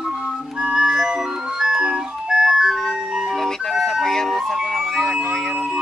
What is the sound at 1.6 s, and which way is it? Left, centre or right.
Ice cream truck, centre.